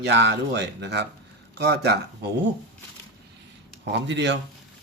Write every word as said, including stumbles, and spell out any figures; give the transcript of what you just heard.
ยาด้วยนะครับ ก็จะโห หอมทีเดียว